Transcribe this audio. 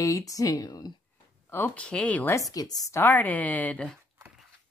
Tuned. Okay, let's get started.